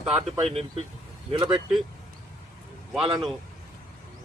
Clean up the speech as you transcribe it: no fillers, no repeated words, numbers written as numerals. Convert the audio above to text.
తాటిపై నిలబెట్టి వాళ్ళను.